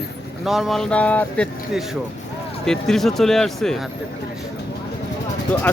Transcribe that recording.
নর্মালটা 3300। 3300 চলে আসছে। হ্যাঁ, 3300। তো।